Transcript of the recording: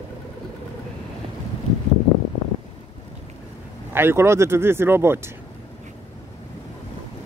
I close to this robot.